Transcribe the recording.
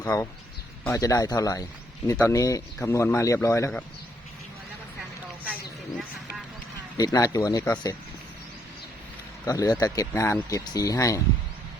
เขา ว่าจะได้เท่าไหร่ นี่ตอนนี้คำนวณมาเรียบร้อยแล้วครับ แล้วก็สั่งต่อใกล้จะเสร็จแล้วค่ะบ้านพ่อพาย ติดหน้าจั่วนี่ก็เสร็จ ก็เหลือแต่เก็บงานเก็บสีให้